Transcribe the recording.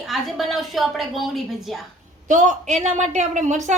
આજે બનાવશું આપણે ગોંગડી ભજીયા. તો એના માટે આપણે મરચાં.